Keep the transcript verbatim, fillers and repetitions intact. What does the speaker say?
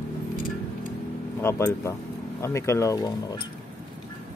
Makapal pa. Ah, may kalawang na kasi.